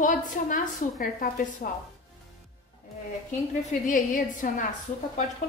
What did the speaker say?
Vou adicionar açúcar, tá, pessoal? Quem preferir aí adicionar açúcar pode colocar.